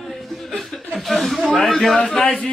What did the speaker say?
دِلس نہ۔